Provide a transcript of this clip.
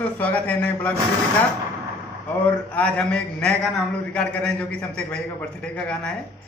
तो स्वागत है नए ब्लॉग वीडियो के साथ। और आज हम एक नया गाना हम लोग रिकॉर्ड कर रहे हैं जो कि शमशेर भैया का बर्थडे का गाना है।